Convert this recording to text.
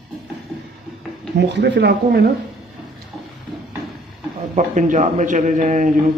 मुख्तलिफ़ इलाकों में ना, अब आप पंजाब में चले जाएँ, जनूबी।